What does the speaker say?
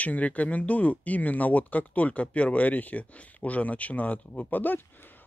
Очень рекомендую именно вот как только первые орехи уже начинают выпадать,